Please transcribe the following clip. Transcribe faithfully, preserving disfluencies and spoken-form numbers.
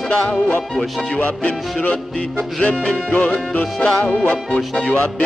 Dostała, puściłabym środy, żebym go dostała, puściłabym.